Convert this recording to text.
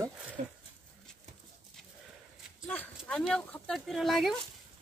ल हामी अब खप्तडतिर लाग्यौँ।